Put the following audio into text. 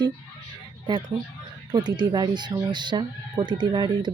দেখো, প্রতিটি বাড়ির সমস্যা, প্রতিটি বাড়ির।